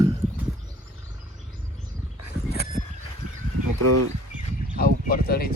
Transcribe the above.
મિત્રો. આ ઉપર ચડી.